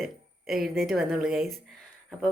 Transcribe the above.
എഴുന്നേറ്റ് വന്നുള്ളൂ ഗൈസ്. അപ്പോൾ.